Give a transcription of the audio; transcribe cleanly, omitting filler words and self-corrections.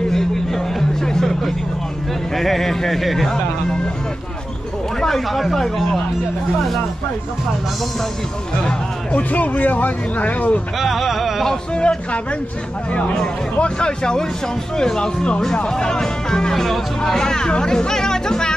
嘿嘿嘿嘿。拜一个拜五啊，拜六拜一个拜六，拢来去。有趣味的欢迎来学。老师咧教免钱，我介绍阮上水的老师予你。快乐出发。